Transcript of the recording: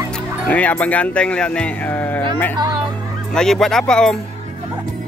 Ini abang ganteng lihat nih. Lagi buat apa, Om?